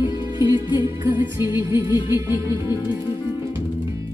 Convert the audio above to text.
필 때까지.